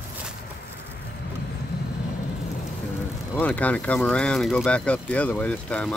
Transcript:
I want to kind of come around and go back up the other way this time.